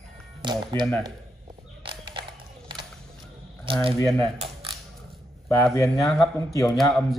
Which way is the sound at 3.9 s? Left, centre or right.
Centre.